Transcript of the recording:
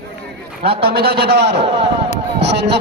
నా 9వ జత వారు.